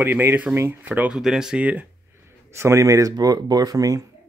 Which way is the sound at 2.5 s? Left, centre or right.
Right.